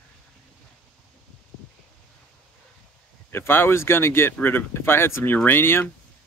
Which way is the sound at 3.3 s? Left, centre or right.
Left.